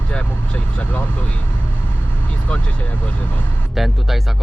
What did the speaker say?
Gdzie mógł przejść przeglądu i skończy się jego żywot. Ten tutaj.